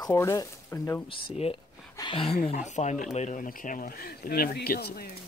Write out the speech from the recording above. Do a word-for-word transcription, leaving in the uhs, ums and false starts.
Record it and don't see it, and then find it later on the camera. But he never gets it.